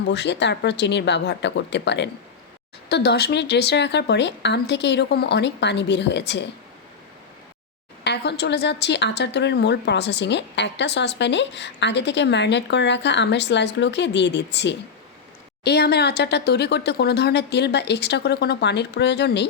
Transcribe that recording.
বসিয়ে তারপর চিনির ব্যবহারটা করতে পারেন। তো 10 মিনিট রেস্টে রাখার পরে আম থেকে এরকম অনেক পানি বের হয়েছে। এখন চলে যাচ্ছি আচার তৈরির মূল প্রসেসিংয়ে। একটা সসপ্যানে আগে থেকে ম্যারিনেট করে রাখা আমের স্লাইসগুলোকে দিয়ে দিচ্ছি। এই আমের আচারটা তৈরি করতে কোনো ধরনের তেল বা এক্সট্রা করে কোনো পানির প্রয়োজন নেই।